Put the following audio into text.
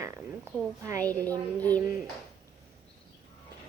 ม ครูไพลินยิ้ม